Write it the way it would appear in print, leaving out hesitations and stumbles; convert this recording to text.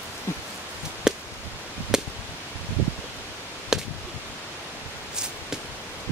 (no speech)